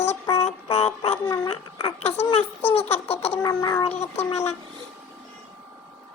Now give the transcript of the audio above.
पळत पळत पळत. मम्मा कशी मस्ती मी करते तरी मम्मा ओरडते मला.